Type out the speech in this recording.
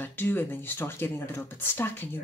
I do? And then you start getting a little bit stuck and you're